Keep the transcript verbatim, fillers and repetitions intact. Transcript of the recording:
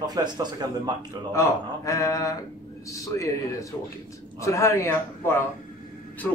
De flesta så kallade makrolager. Ja, eh, så är det ju rätt tråkigt. Så det här är bara.